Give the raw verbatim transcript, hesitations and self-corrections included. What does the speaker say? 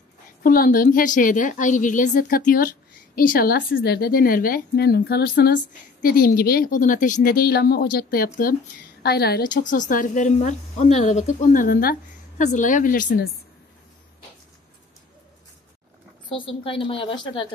Kullandığım her şeye de ayrı bir lezzet katıyor. İnşallah sizler de dener ve memnun kalırsınız. Dediğim gibi odun ateşinde değil ama ocakta yaptığım ayrı ayrı çok sos tariflerim var. Onlara da bakıp onlardan da hazırlayabilirsiniz. Sosum kaynamaya başladı arkadaşlar.